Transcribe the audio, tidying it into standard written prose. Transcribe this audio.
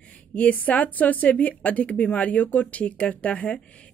ये 700 से भी अधिक बीमारियों को ठीक करता है।